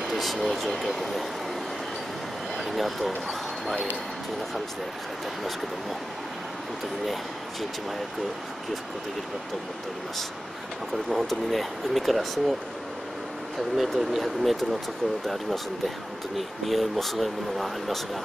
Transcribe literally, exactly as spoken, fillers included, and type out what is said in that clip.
本当にすごい状況でね、ありがとう前へというような感じで書いてありますけども、本当にね、一日も早く復旧復興できればと思っております。まあ、これも本当にね、海からすぐひゃくメートル、にひゃくメートルのところでありますんで、本当に匂いもすごいものがありますが。